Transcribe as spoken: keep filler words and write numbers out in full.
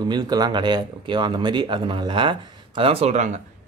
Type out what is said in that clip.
மில்கெல்லாம் கிடையாது, ஓகேவா? அந்த மாதிரி அதனால் அதான் சொல்கிறாங்க.